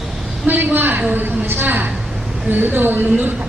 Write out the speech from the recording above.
ไม่ว่าโดยธรรมชาติ หรือโดยมนุษย์